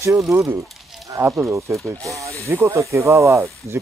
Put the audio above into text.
一応ルール、後で教えといて。事故と怪我は事